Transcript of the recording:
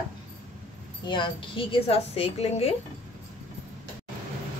या घी के साथ सेक लेंगे।